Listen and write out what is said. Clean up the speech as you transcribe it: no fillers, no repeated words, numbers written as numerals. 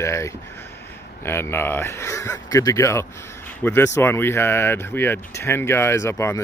Day, and good to go. With this one, we had 10 guys up on